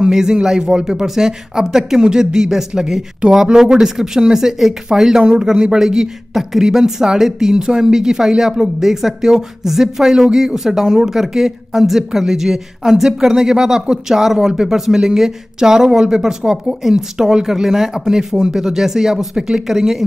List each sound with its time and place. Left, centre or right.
0.1 s speech: centre
19.3 s speech: centre
19.7 s speech: centre